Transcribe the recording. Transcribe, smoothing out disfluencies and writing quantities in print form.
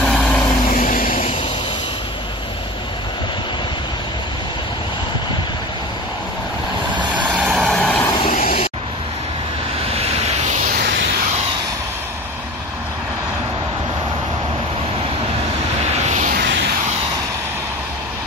(no speech)